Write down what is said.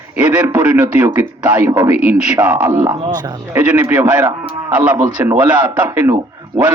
এদের পরিণতিও কি তাই হবে ইনশাআল্লাহ। এই জন্য প্রিয় ভাইরা, আল্লাহ বলছেন ওয়ালা তাহিনু।